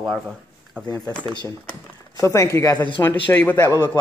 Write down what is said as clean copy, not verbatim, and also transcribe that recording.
Larva of the infestation. So thank you guys. I just wanted to show you what that would look like.